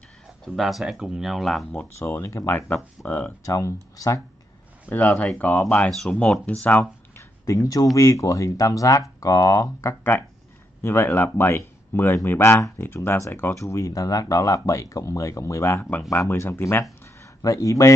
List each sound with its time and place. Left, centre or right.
0.5 s speech: centre
2.0 s speech: left
3.1 s speech: centre
3.4 s speech: left
4.8 s speech: left
7.4 s speech: left
10.8 s speech: left
15.7 s speech: left
16.0 s speech: left
17.4 s speech: left